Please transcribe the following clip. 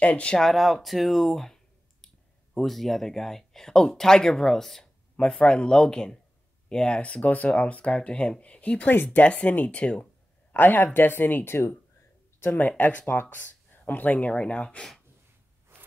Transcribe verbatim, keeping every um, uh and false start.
And shout out to, who's the other guy? Oh, Tiger Bros. My friend Logan. Yeah, so go so um, subscribe to him. He plays Destiny two. I have Destiny two. It's on my Xbox. I'm playing it right now.